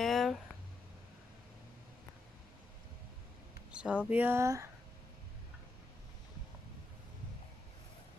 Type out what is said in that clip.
Salvia.